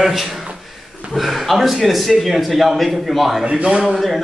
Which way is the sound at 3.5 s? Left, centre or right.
Right.